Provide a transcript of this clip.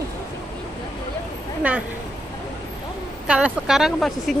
Nah, kalau sekarang posisinya